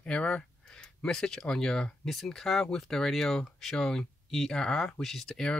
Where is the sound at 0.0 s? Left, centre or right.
Left.